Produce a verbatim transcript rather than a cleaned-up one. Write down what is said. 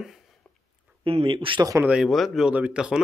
Umumiy uchta xonadan iborat. Bu yoqda bitta xona.